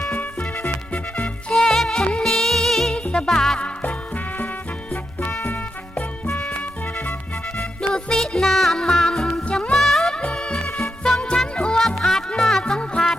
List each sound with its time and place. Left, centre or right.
0.1 s music: left
1.5 s music: centre
5.5 s music: left
7.8 s music: centre
9.7 s music: centre